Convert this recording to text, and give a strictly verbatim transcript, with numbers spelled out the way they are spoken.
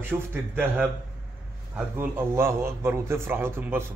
شفت الذهب هتقول الله أكبر وتفرح وتنبسط.